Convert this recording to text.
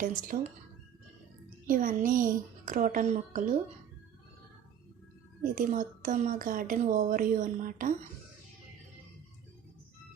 గార్డెన్స్లో ఇవన్నీ క్రోటన్ మొక్కలు. ఇది మొత్తం మా garden over view అనమాట.